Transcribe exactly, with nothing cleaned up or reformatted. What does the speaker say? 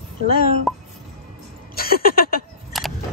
Hello.